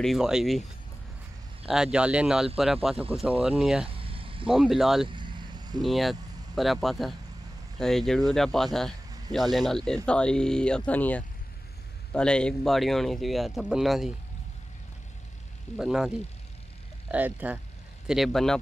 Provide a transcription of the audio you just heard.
باڑی وائی وی۔ اے جالے نال پرے پاسے کسے ہور نی ہے، مام بلال نی ہے پرے پاسے۔ تے جیڑی اورے پاسے جالے نال، اے ساری اساں نی ہے۔ پہلے ایک باڑی ہونی سی، اتھے بننا سی، بننا سی اے اتھے، پھر اے بننا۔